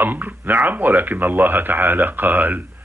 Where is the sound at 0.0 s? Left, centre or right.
Right.